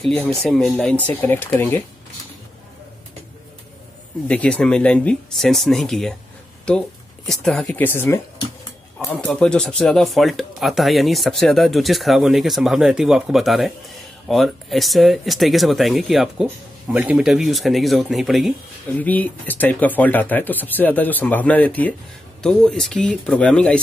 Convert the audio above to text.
के लिए हम इसे मेन लाइन से कनेक्ट करेंगे। देखिए इसने मेन लाइन भी सेंस नहीं की है। तो इस तरह के केसेस में आमतौर पर जो सबसे ज़्यादा फॉल्ट आता है, यानी सबसे ज़्यादा जो चीज़ ख़राब होने की संभावना रहती है, वो आपको बता रहे हैं। और ऐसे इस तरीके से बताएंगे कि आपको मल्टीमीटर भी यूज़ करने की ज़रूरत नहीं पड़ेगी। कभी भी इस टाइप का फॉल्ट आता है तो सबसे ज़्यादा जो संभावना रहती है तो वो इसकी प्रोग्रामिंग IC।